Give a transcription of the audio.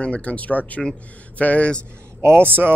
the construction phase. Also,